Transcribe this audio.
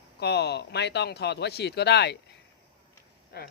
ก็ไม่ต้องถอดหัวฉีดก็ได้